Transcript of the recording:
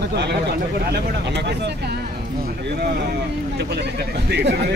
అన్న. ఈయన.